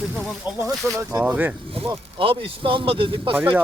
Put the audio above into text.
Allah'ın seversen. Abi. Allah abi ismi anma dedik. Bak Halil.